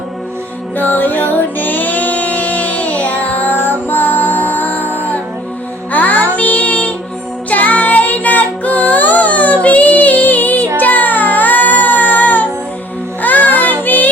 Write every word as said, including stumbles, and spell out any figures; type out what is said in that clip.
নয়নে আমার। আমি চাই না কবিতা, আমি।